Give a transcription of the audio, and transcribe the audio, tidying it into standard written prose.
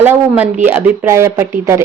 ಹಲವು ಮಂದಿ ಅಭಿಪ್ರಾಯಪಟ್ಟಿದ್ದಾರೆ.